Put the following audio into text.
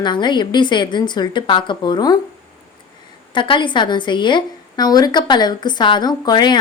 நாங்கள் எப்படி செய்யறதுன்னு சொல்லிட்டு பார்க்க போகிறோம். தக்காளி சாதம் செய்ய நான் 1 கப் அளவுக்கு சாதம் குழைய.